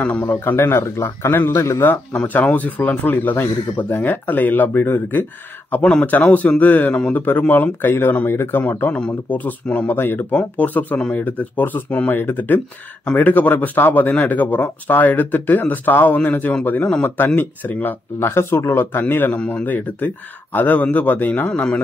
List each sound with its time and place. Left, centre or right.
0.0 s speech: left
2.1 s a man's voice: centre
5.7 s a man's voice: left